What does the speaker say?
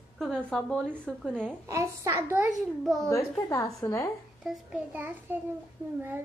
Comeu só bolo e suco, né? É só dois bolos. Dois pedaços, né? Dois pedaços.